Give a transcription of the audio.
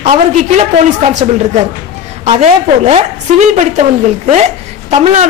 அவருக்கு கீழே police constable இருக்கார். அதே போல சிவில் படித்தவங்களுக்கு தமிழ்நாடு.